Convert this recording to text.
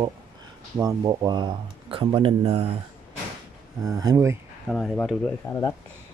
Bộ component 20. Con này thì 3,5 triệu khá là đắt.